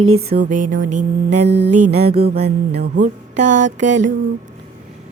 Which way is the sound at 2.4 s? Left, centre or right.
Right.